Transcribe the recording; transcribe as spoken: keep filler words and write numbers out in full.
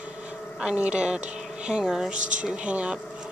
I needed hangers to hang up.